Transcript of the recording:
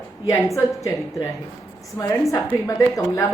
यांचं चरित्र आहे. स्मरण साखळीमध्ये कमला.